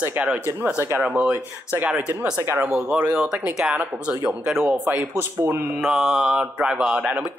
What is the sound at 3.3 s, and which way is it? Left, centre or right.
Mantra, centre.